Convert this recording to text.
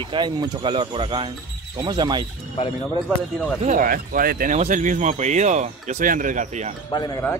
Hay mucho calor por acá, ¿eh? ¿Cómo os llamáis? Vale, mi nombre es Valentino García. Vale, tenemos el mismo apellido. Yo soy Andrés García. Vale, me agrada.